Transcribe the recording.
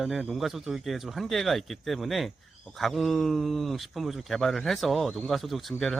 농가소득에 좀 한계가 있기 때문에 가공식품을 좀 개발을 해서 농가소득 증대를.